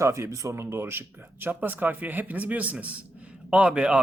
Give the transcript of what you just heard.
Kafiye bir sorunun doğru şıkkı. Çapraz kafiye hepiniz bilirsiniz. A, B, A,